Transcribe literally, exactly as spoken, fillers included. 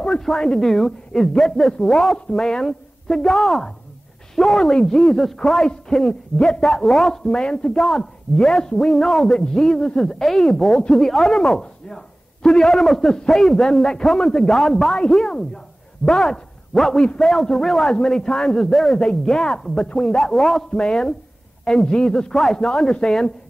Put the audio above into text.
We're trying to do is get this lost man to God. Surely Jesus Christ can get that lost man to God. Yes, we know that Jesus is able to the uttermost, Yeah. to the uttermost to save them that come unto God by Him. Yeah. But what we fail to realize many times is there is a gap between that lost man and Jesus Christ. Now understand,